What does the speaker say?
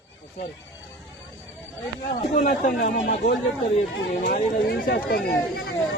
Sorry. వస్తాం అమ్మ, మా గోల్ చెప్తారు చెప్పి మేము అది చూసేస్తాము.